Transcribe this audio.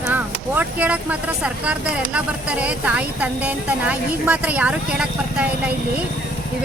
Vote ಕೇಳಕ್ ಮಾತ್ರ ಸರ್ಕಾರದವರೆಲ್ಲ ಬರ್ತಾರೆ, ತಾಯಿ ತಂದೆ ಅಂತನ. ಈಗ ಮಾತ್ರ ಯಾರು ಕೇಳಕ್ ಬರ್ತಾ ಇಲ್ಲ ಇಲ್ಲಿ.